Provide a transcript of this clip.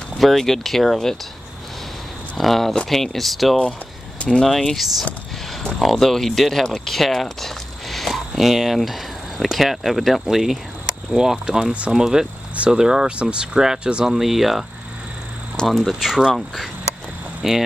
Very good care of it. The paint is still nice, although he did have a cat, and the cat evidently walked on some of it, so there are some scratches on the trunk.